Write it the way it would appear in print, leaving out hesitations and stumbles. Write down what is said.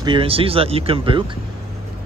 Experiences that you can book.